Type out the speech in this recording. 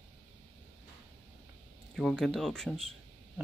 You will get the options.